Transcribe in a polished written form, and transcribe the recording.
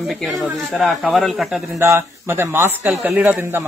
ನಂಬಿಕೆ ಇರ್ಬೋದು. ಈ ತರ ಕವರ್ ಅಲ್ಲಿ ಕಟ್ಟೋದ್ರಿಂದ ಮತ್ತೆ ಮಾಸ್ಕ್ ಅಲ್ಲಿ ಕಲ್ಲಿಡೋದ್ರಿಂದ.